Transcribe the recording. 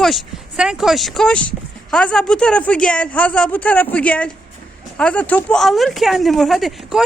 Koş. Sen koş koş. Hazal bu tarafı gel. Hazal bu tarafı gel. Hazal topu alır kendini vur. Hadi koş.